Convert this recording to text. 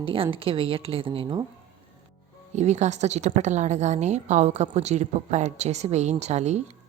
అందుకే వేయట్లేదు నేను. ఇవి కాస్త చిటపటలాడగానే పావు కప్పు జీడిపప్పు యాడ్ చేసి వేయించాలి.